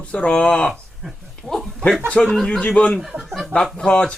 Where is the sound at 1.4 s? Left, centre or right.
Centre.